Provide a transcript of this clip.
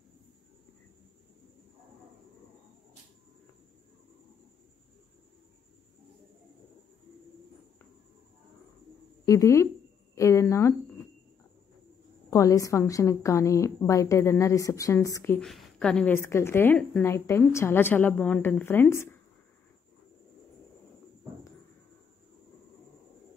ఇది ఏదైనా కాలేజ్ ఫంక్షన్కి కానీ బయట ఏదైనా రిసెప్షన్స్కి కానీ వేసుకెళ్తే నైట్ టైం చాలా చాలా బాగుంటుంది ఫ్రెండ్స్.